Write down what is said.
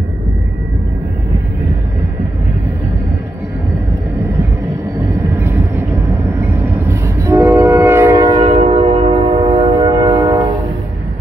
(no speech)